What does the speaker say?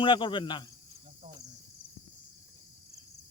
নোংরা করবেন না।